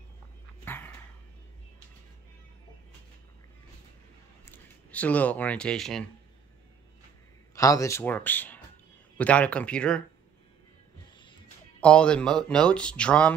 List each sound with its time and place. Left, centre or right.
0.7 s dog: centre
4.5 s speech: centre
7.5 s speech: centre
11.8 s speech: centre